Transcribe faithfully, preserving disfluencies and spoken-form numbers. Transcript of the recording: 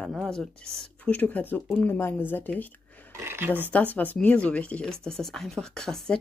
Ne? Also das Frühstück hat so ungemein gesättigt. Und das ist das, was mir so wichtig ist, dass das einfach krass sättigt.